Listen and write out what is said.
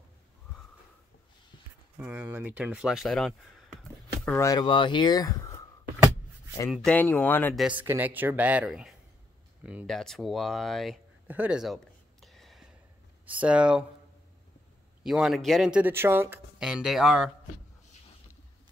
Let me turn the flashlight on. Right about here. And then you want to disconnect your battery. And that's why the hood is open. So you want to get into the trunk, and they are